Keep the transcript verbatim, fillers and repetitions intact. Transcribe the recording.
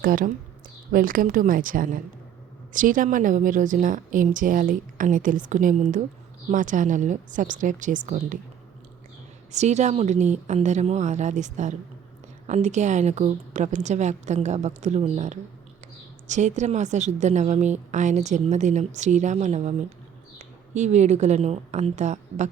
నమస్కారం, welcome to my channel. Srirama Navami రోజున ఏం చేయాలి అని తెలుసుకునే ముందు మా ఛానల్ను సబ్స్క్రైబ్ చేసుకోండి. శ్రీరాముడిని అందరము ఆరాధిస్తారు. అందుకే ఆయనకు ప్రపంచవ్యాప్తంగా భక్తులు ఉన్నారు. చైత్రమాస శుద్ధ నవమి ఆయన జన్మదినం శ్రీరామ నవమి. ఈ వేడుకలను అంతా భక్తి.